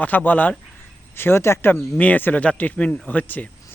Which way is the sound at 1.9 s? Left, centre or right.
Left.